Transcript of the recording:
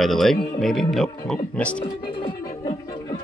By the leg, maybe? Nope. Oh, missed.